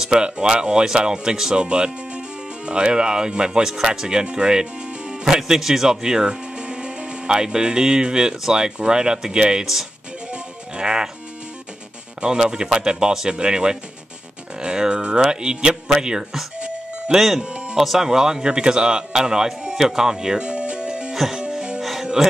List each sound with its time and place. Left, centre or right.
0.0 s speech: right
10.3 s music: right
12.2 s speech: centre
17.4 s music: right
17.7 s a man's voice: centre; by 21.1 s right
21.1 s music: centre